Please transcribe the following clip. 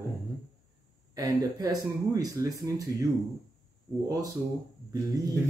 And the person who is listening to you will also believe.